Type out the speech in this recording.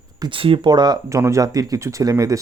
পিছিয়ে পড়া জনজাতির কিছু ছেলে মেয়েদের।